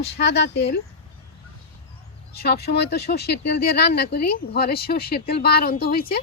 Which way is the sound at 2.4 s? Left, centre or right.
Left.